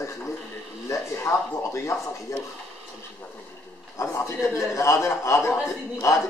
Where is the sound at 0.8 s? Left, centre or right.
Left.